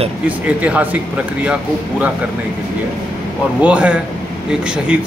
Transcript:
इस ऐतिहासिक प्रक्रिया को पूरा करने के लिए, और वो है एक शहीद।